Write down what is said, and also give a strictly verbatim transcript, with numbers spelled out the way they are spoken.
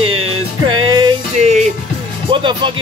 Is crazy. What the fuck?